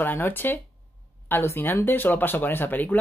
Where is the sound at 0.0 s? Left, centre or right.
Left.